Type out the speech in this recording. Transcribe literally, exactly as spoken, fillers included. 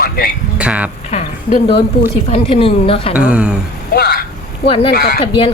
ดนี่ ครับ ค่ะโดนโดนๆปูสิฟันเทอหนึ่งเนาะค่ะเนาะ เออ ว่า วันนั้นกับทะเบียน